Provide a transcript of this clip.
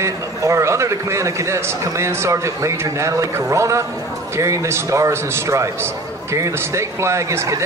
Or under the command of Cadets Command Sergeant Major Natalie Corona, carrying the Stars and Stripes. Carrying the state flag is Cadet.